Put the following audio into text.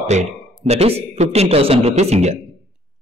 Paid, that is 15,000 rupees இங்க.